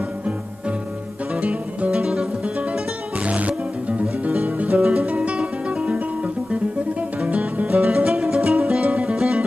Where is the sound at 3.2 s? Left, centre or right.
Right.